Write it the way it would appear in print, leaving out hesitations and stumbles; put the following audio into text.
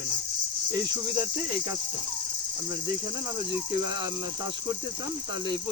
না। এই সুবিধার্থে এই কাজটা আপনারা দেখে নেন। আপনারা যদি কেউ চাষ করতে চান তাহলে এই।